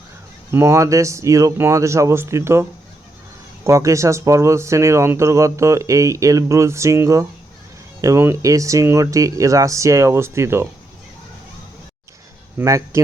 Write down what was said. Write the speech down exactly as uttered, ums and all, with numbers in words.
মহাদেশ ইউরোপ মহাদেশে অবস্থিত। ককেশাস পর্বতশ্রেণীর অন্তর্গত এই এলব্রুস শৃঙ্গ এবং এই শৃঙ্গটি রাশিয়ায় অবস্থিত। ম্যাককিন।